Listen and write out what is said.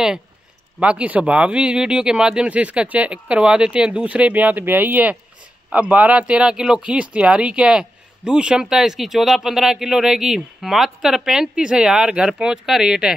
बाकी स्वभाव भी वीडियो के माध्यम से इसका चेक करवा देते हैं। दूसरे ब्यांत ब्याई है, अब 12-13 किलो खीस तैयारी का है। दूध क्षमता इसकी 14-15 किलो रहेगी। मात्र 35,000 घर पहुंच का रेट है।